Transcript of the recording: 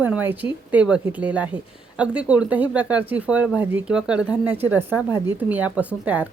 बनवायची ते बघितलेलं आहे. अगदी कोणत्याही प्रकारची फळभाजी किंवा कडधान्याची रसाभाजी तुम्ही यापासून तयार.